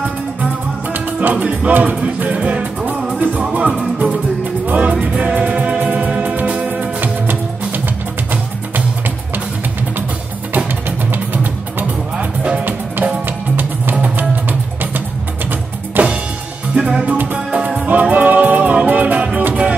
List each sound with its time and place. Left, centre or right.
0.9 s music: right
1.4 s music: right
1.7 s music: right
7.0 s music: right
12.2 s music: right
12.6 s music: right
16.0 s music: right
16.7 s music: centre
17.0 s music: right
18.1 s music: right